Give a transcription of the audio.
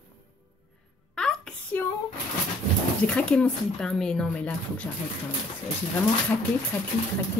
Action! J'ai craqué mon slip, hein, mais non, mais là, faut que j'arrête. Hein. J'ai vraiment craqué, craqué, craqué.